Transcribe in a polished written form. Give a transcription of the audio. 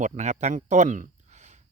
มดนะครับ ทั้งต้น